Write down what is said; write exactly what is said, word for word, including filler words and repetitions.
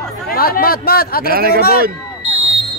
Mat, mat, mat! Atras Meron na Gabon.